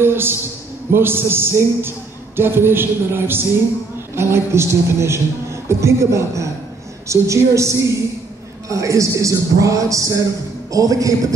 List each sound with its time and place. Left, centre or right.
0.0 s a man's voice: right